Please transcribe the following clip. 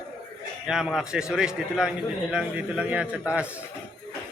Yan, mga accessories. Dito lang, dito lang, dito lang yan sa taas.